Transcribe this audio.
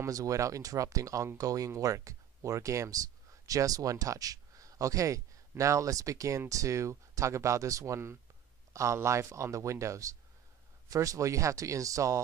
Without interrupting ongoing work or games. Just one touch. Okay, now let's begin to talk about this one live on the Windows. First of all, you have to install.